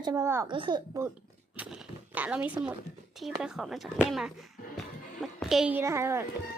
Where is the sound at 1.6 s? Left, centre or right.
Centre.